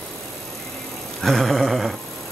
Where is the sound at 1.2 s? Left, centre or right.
Centre.